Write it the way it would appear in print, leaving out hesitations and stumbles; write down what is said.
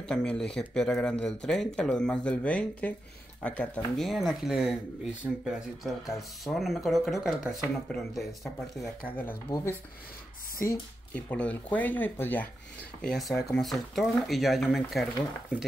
También le dije piedra grande del 30, lo demás del 20. Acá también, aquí le hice un pedacito del calzón, no me acuerdo, creo que el calzón no, pero de esta parte de acá de las boobies, sí, y por lo del cuello, y pues ya, ella sabe cómo hacer todo, y ya yo me encargo de